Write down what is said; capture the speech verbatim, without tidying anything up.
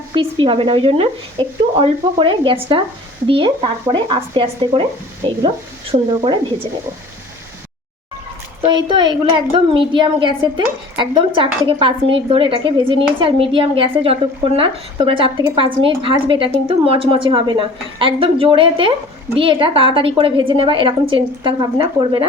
Crispy হবে না। ওই জন্য একটু অল্প করে গ্যাসটা দিয়ে তারপরে আস্তে আস্তে করে এইগুলো সুন্দর করে ভেজে নেব। তো এই তো এইগুলো একদম মিডিয়াম গ্যাসেতে একদম চার থেকে পাঁচ মিনিট ধরে এটাকে ভেজে নিয়েছি। আর মিডিয়াম গ্যাসে যতক্ষণ না তোমরা চার থেকে পাঁচ মিনিট ভাজবে, এটা কিন্তু মচমচে হবে না। একদম জোরেতে দিয়ে এটা তাড়াতাড়ি করে ভেজে নেবা, এরকম চিন্তা ভাবনা করবে না।